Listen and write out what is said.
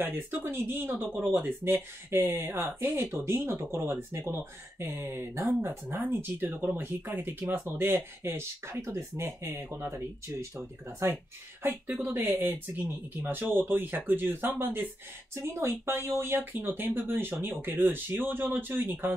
です。特に D のところはですね、A と D のところはですね、この、何月何日というところも引っ掛けてきますので、しっかりとですね、このあたり注意しておいてください。はい。ということで、次に行きましょう。問い113番です。次の一般用医薬品の添付文書における使用上の注意に関